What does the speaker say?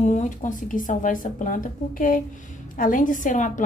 Muito conseguir salvar essa planta, porque além de ser uma planta